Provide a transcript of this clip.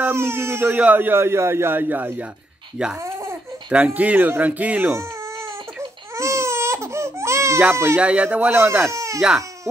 Mi chiquito, ya, ya, ya, ya, ya, ya, ya. Tranquilo, tranquilo. Ya, pues ya te voy a levantar. Ya.